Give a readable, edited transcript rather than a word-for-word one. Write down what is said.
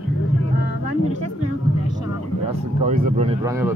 Vladimir, šta se trenutno dešava? Ja sam kao izabrani branilac.